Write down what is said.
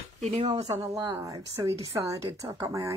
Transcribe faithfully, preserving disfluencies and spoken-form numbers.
He knew I was on a live, so he decided, I've got my